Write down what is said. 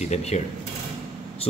See them here. So.